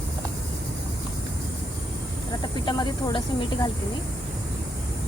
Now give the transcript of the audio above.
तर आता पिठामध्ये थोडंसं मीठ घालते मी.